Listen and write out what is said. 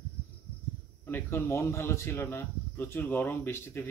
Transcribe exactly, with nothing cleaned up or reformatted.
অনেকক্ষণ মন ভালো ছিল না, প্রচুর গরম, বৃষ্টিতে।